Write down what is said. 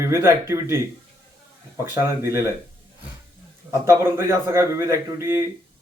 विविध ॲक्टिव्हिटी पक्षाने दिलेल्या आहेत. आत्तापर्यंत ज्या सगळ्या विविध ॲक्टिव्हिटी.